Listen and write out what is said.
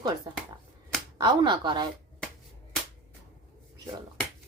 કરશે ખરાબ, આવું ના કરાય. ચલો.